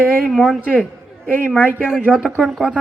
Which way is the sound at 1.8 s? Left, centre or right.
Centre.